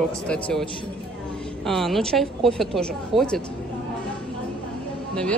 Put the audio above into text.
Кстати, очень. Ну чай в кофе тоже входит. Наверное.